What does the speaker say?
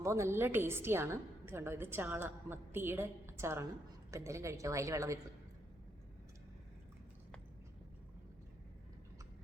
സംഭവം നല്ല ടേസ്റ്റിയാണ്. ഇത് കണ്ടോ, ഇത് ചാള മത്തിയുടെ അച്ചാറാണ്. അപ്പം എന്തായാലും കഴിക്കാം, വായിൽ വെള്ളം വരുന്നു.